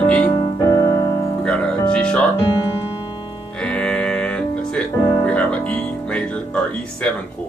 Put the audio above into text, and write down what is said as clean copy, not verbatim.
E, we got a G sharp, and that's it. We have an E major or E7 chord.